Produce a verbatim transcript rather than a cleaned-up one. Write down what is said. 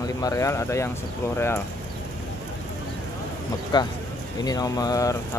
lima real, ada yang sepuluh real. Mekah. Ini nomor.